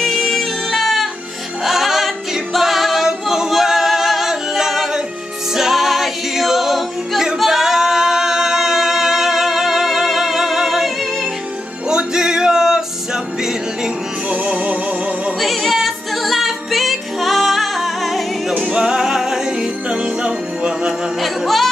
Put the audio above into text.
At ipagwawalay sa iyong gabay. O Diyos, sa piling mo We ask that life be kind nawa'y tanglawan. And